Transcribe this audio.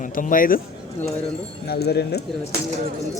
95. 42. 42. 29 29.